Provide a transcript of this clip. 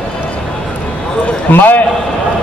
मैं।